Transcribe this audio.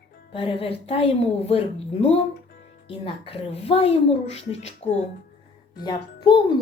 Перевертаємо вверх дном і накриваємо рушничком для повного.